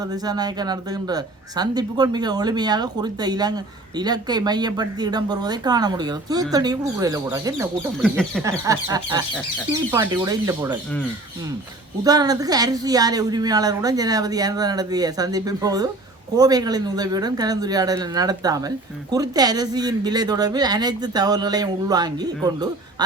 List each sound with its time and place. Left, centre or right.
0.1 s speech: centre
8.0 s speech: centre
8.4 s speech: centre
12.0 s speech: centre